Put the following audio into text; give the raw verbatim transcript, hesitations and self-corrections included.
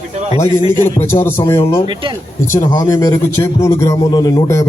అలాగే ఎన్నికల ప్రచార సమయంలో ఇచ్చిన హామీ మేరకు చేబ్రోలు గ్రామంలోని నూట యాభై.